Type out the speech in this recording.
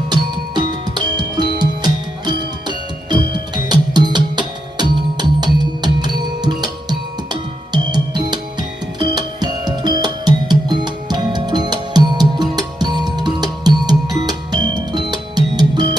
(no speech)